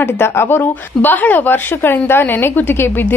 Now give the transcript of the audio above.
ಮಾತನಾಡಿದ ಅವರು, ಬಹಳ ವರ್ಷಗಳಿಂದ ನೆನೆಗುದಿಗೆ ಬಿದ್ದಿರುವ.